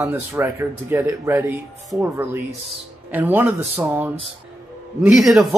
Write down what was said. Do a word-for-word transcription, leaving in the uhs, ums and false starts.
On this record to get it ready for release. And one of the songs needed a